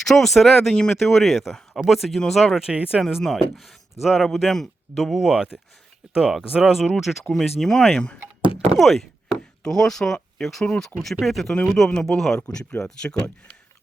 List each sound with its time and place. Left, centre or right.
0.0 s speech: centre
2.6 s speech: centre
3.0 s speech: centre
8.8 s speech: centre
11.5 s a man's voice: left
11.9 s speech: centre